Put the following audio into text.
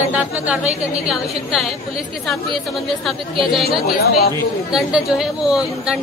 दंडात्मक कार्रवाई करने की आवश्यकता है। पुलिस के साथ भी ये समन्वय स्थापित किया जाएगा कि इस पे दंड जो है वो दंड।